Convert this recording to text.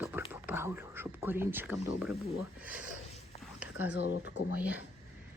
Добре поправлю, щоб корінчикам добре було. Така золотко моє.